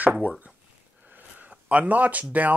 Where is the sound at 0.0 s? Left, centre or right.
Right.